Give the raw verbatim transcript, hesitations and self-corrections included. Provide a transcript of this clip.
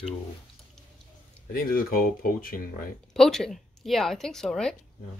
To, I think this is called poaching, right? Poaching. Yeah, I think so, right? Yeah.